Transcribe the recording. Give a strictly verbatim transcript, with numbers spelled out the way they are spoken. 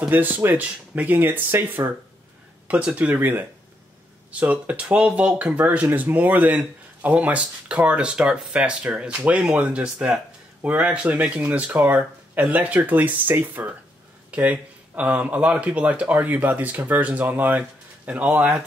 This switch, making it safer, puts it through the relay. So a twelve volt conversion is more than I want my car to start faster. It's way more than just that. We're actually making this car electrically safer, okay? Um, a lot of people like to argue about these conversions online, and all I have to